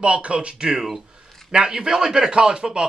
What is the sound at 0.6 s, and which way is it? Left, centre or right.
A man's voice, centre.